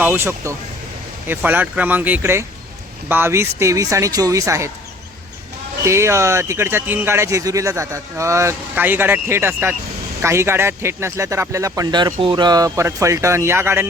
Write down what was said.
पाहू शकतो, हे फलाट क्रमांक इकडे 22, 23 आणि 24 आहेत. ते तिकडच्या तीन गाड्या जेजुरीला जातात. काही गाड्या थेट असतात, काही गाड्या थेट नसल्या तर आपल्याला पंढरपूर, परत फलटण या गाड्यांनी.